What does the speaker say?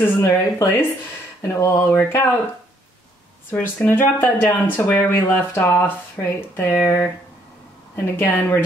In the right place and it will all work out. So we're just going to drop that down to where we left off right there. And again, we're